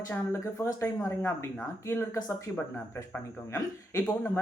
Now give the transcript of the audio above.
சேனலுக்கு first time வரீங்க அப்படின்னா கீழே இருக்க சப்ஸ்கிரைப் பட்டனை ப்ரெஸ் பண்ணிக்கோங்க. இப்போ நம்ம